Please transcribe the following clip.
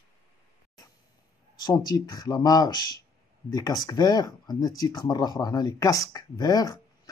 Son titre, La marche des casques verts. عندنا titre مرة أخرى هنا les casques verts.